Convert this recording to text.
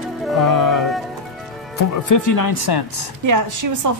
59 cents. Yeah, she was sold.